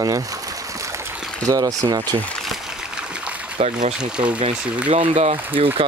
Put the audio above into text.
Nie? Zaraz inaczej. Tak właśnie to u gęsi wygląda. Jułka.